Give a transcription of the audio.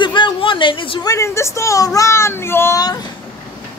Severe warning, it's raining in the store. Run, y'all.